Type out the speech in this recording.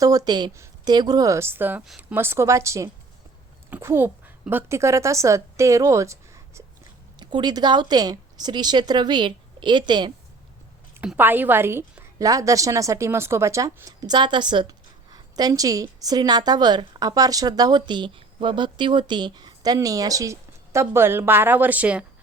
होते. ते गृहस्थ म्हस्कोबाची खूप भक्ती करत असत. ते रोज कुडीतगाव ते श्री क्षेत्र वीड येथे पायीवारीला दर्शनासाठी म्हस्कोबाच्या जात असत. त्यांची श्रीनाथावर अपार श्रद्धा होती व भक्ती होती. त्यांनी अशी तब्बल 12 वर्षे.